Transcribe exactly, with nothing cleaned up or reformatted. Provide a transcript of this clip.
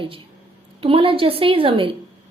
तुम्हाला जसंही जमेल.